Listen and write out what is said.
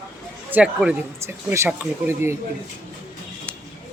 Check করে দিব, check করে স্বাক্ষর করে দিয়ে দিব।